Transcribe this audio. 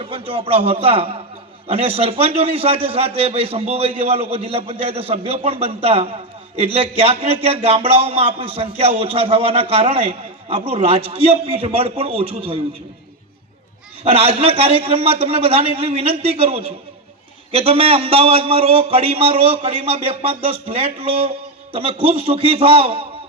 સરપંચો આપણા હતા અને સરપંચોની સાથે સાથે ભાઈ શંભુભાઈ જેવા લોકો જિલ્લા પંચાયત સભ્યો પણ બનતા. એટલે ક્યાંક ને ક્યાંક ગામડાઓમાં આપણી સંખ્યા ઓછા થવાના કારણે આપણું રાજકીય પીઠબળ પણ ઓછું થયું છે. અને આજના કાર્યક્રમમાં તમને બધાને એટલી વિનંતી કરું છું કે તમે અમદાવાદમાં રહો, કડીમાં રહો, કડીમાં 2, 5, 10 ફ્લેટ લો, તમે ખૂબ સુખી થાવ.